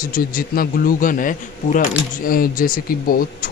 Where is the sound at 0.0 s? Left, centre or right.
Left.